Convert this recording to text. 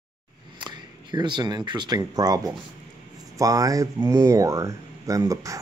Here's an interesting problem. 5 more than the